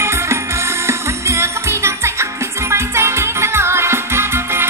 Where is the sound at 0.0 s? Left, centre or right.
Right.